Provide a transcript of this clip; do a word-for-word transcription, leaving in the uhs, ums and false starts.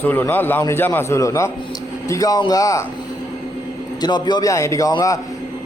ဆိုလို့နော်လောင်နေကြမှာဆိုလို့နော်ဒီကောင်ကကျွန်တော်ပြောပြရင်ဒီကောင်က။